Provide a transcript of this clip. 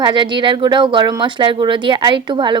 ভাজা জিরার গুঁড়া ও গরম মশলার গুঁড়ো দিয়ে আর একটু ভালো।